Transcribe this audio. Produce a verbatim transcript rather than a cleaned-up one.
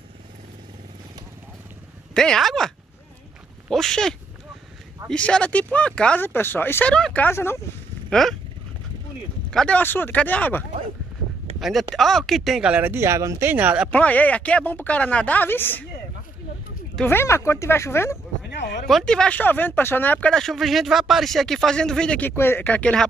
Tem água? Oxê. Isso era tipo uma casa, pessoal. Isso era uma casa, não? Hã? Cadê o açude? Cadê a água? Ainda. Ó, o que tem, galera, de água. Não tem nada. Pronto, ei, aqui é bom pro cara nadar, viu? Tu vem, mas quando tiver chovendo? Quando tiver chovendo, pessoal, na época da chuva a gente vai aparecer aqui fazendo vídeo aqui com, com aquele rapaz.